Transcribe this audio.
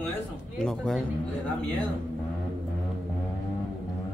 Eso. No juega. Le da miedo.